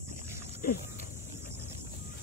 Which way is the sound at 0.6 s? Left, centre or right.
Left.